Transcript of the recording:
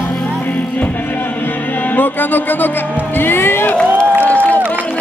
Ну-ка, ну-ка, ну-ка. И...